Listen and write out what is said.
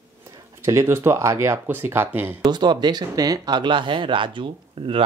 चलिए दोस्तों आगे आपको सिखाते हैं। दोस्तों आप देख सकते हैं अगला है राजू।